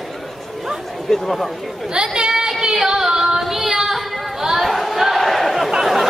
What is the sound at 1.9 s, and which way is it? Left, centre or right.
Female singing, right.